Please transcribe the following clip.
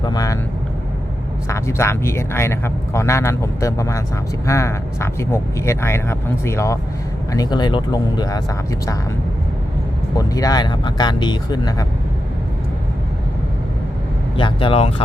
ประมาณ 33 psi นะครับ ก่อนหน้านั้นผมเติมประมาณ 35 36 psi นะครับ ทั้ง 4 ล้อ อันนี้ก็เลยลดลงเหลือ 33 ผลที่ได้นะครับ อาการดีขึ้นนะครับ อยากจะลองขับ